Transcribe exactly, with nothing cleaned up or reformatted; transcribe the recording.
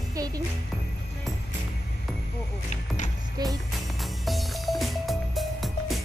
Skating? Oo. Skate.